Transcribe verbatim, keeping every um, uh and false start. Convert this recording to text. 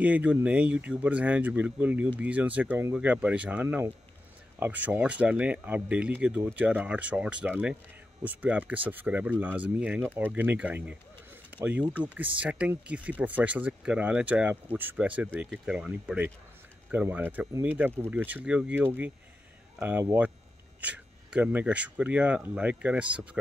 ये जो नए यूट्यूबर्स हैं, जो बिल्कुल न्यू बीज हैं, उनसे कहूँगा कि आप परेशान ना हो, आप शॉर्ट्स डालें, आप डेली के दो चार आठ शॉर्ट्स डालें, उस पर आपके सब्सक्राइबर लाजमी आएंगे, ऑर्गेनिक आएंगे। और यूट्यूब की सेटिंग किसी प्रोफेशनल से करा लें, चाहे आपको कुछ पैसे दे के करवानी पड़े, करवा लेते हैं। उम्मीद है आपको वीडियो अच्छी लगी होगी। वॉच करने का शुक्रिया, लाइक करें, सब्सक्राइब।